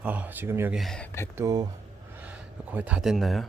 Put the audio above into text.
지금 여기 100도 거의 다 됐나요?